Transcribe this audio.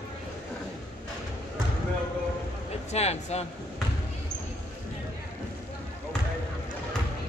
Take your time, son.